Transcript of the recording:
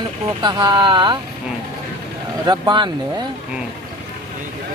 को कहा रब्बान ने।